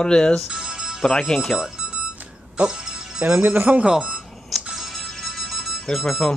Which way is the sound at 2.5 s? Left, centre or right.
Centre.